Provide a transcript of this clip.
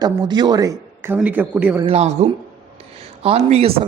முதியோரை கவனிக்கக்கூடியவர்களாகவும் ஆன்மீக.